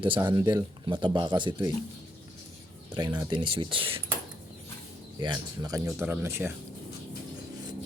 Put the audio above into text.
Ito sa handle, mataba kasi ito eh. Try natin i-switch. Yan, naka-neutral na siya.